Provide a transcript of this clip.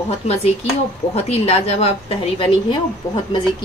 बहुत मज़े की और बहुत ही लाजवाब तहरी बनी है और बहुत मज़े की।